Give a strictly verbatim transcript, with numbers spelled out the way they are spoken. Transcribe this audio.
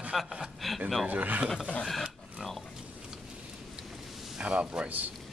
No. No. How about Bryce?